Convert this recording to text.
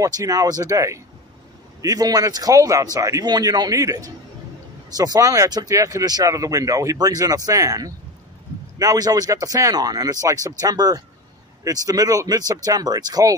14 hours a day, even when it's cold outside, even when you don't need it. So finally, I took the air conditioner out of the window. He brings in a fan. Now he's always got the fan on, and it's like September. It's the mid-September. It's cold.